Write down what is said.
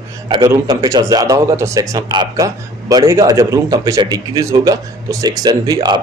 अगर room temperature ज़्यादा होगा तो सेक्शन आपका बढ़ेगा, और जब room temperature decrease होगा तो सेक्शन भी।